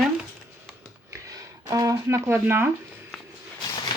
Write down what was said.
Накладна.